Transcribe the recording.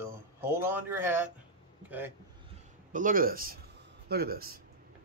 So hold on to your hat, okay? But look at this. Look at this.